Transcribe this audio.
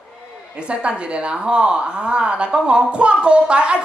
会使等一下啦吼，啊，若讲吼看高台爱。